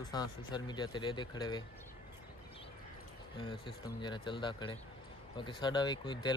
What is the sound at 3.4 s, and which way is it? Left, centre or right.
Speech, centre.